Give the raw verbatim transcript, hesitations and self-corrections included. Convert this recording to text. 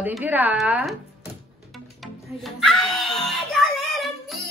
Podem virar. Ai, galera,